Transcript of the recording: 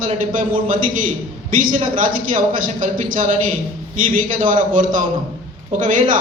73 మందికి బీసీలకు రాజకీయ అవకాశం కల్పించాలని ఈ వేదిక ద్వారా కోరుతా ఉన్నాం. ఒకవేళ.